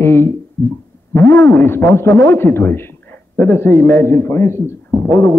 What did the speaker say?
A new response to an old situation. Let us say, imagine, for instance, although